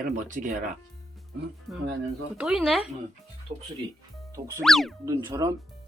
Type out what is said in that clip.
멋지게 해라. 응? 하면서 또 있네? 응, 독수리 눈처럼.